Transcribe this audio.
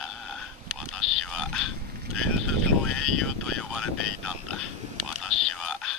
私は伝説の英雄と呼ばれていたんだ。私は。